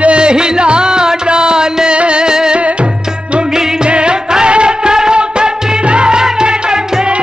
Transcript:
हिला डाले। तुम्ही ने।